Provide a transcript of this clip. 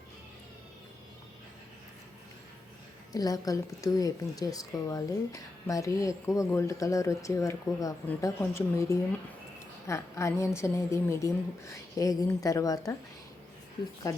ఇలా కలుపుతూ వేపించేసుకోవాలి. మరీ ఎక్కువ గోల్డ్ కలర్ వచ్చే వరకు కాకుండా కొంచెం మీడియం ఆనియన్స్ అనేది మీడియం వేగిన తర్వాత.